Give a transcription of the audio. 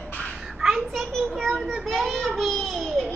I'm taking care of the baby.